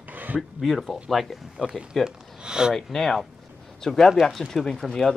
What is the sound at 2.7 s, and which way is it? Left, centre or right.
Speech, centre.